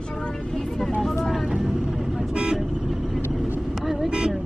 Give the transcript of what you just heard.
He's the best. I like her.